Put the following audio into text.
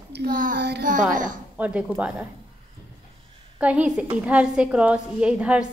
12। और देखो 12 है, कहीं से इधर से क्रॉस, ये इधर।